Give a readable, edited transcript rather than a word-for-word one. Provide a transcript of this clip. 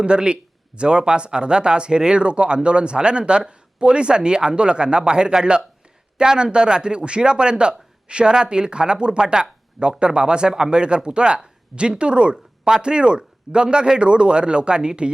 धरली. जवळपास अर्धा तास हे रेल रोको आंदोलन झाल्यानंतर पोलिसांनी आंदोलकांना बाहेर काढलं. त्यानंतर रात्री उशिरापर्यंत शहरातील खानापूर फाटा, डॉक्टर बाबासाहेब आंबेडकर पुतळा, जिंतूर रोड, पाथरी रोड, गंगाखेड रोडवर लोकांनी ठिय्या.